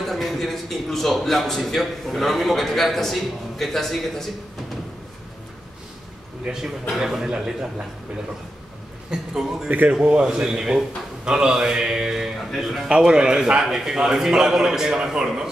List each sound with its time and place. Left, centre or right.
0.0 s a man's voice: centre
6.4 s a man's voice: centre
9.1 s a man's voice: centre
9.7 s speech: right
10.2 s a man's voice: centre
12.9 s a man's voice: centre